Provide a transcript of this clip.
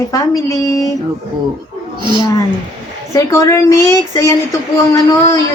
Family. Opo. Ayan. Sir Color Mix, ayan, ito po ang ano,